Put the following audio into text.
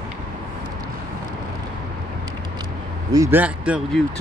We back though, YouTube.